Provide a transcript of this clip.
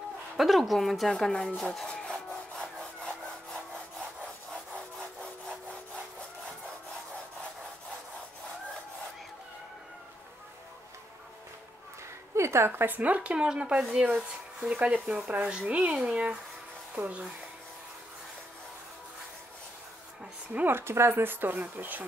По-другому диагональ идет. Итак, восьмерки можно поделать. Великолепное упражнение. Тоже восьмерки в разные стороны причем.